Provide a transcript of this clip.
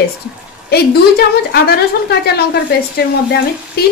এই 2 চামচ আদা রসুন কাঁচা লঙ্কার পেস্টের মধ্যে আমি 3